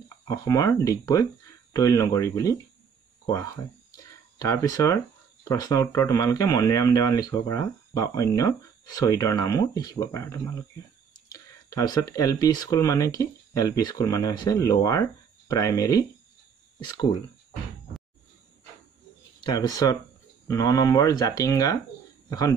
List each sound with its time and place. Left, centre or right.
0.3 s speech: centre
19.4 s speech: centre